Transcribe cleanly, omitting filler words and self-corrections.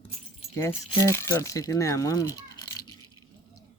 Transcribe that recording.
Cash cash করছে কিনা এমন।